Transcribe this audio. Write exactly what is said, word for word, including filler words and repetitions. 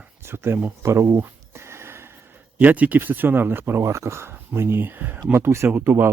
Цю тему парову. Я тільки в стаціонарних пароварках, мені матуся готувала.